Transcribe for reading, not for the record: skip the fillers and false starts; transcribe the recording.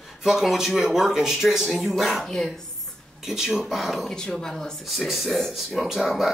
Fucking with you at work and stressing you out. Yes. Get you a bottle. Get you a bottle of success. Success. You know what I'm talking about?